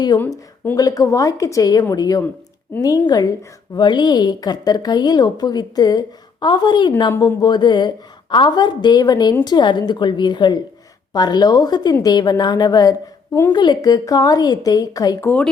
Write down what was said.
உங்களுக்கு வாய்க்க செய்ய முடியும். நீங்கள் வழியை கர்த்தர் கையில் ஒப்புவித்து அவரை நம்பும்போது அவர் தேவன் என்று அறிந்து கொள்வீர்கள். பரலோகத்தின் தேவனானவர் உங்களுக்கு காரியத்தை கைகூடி.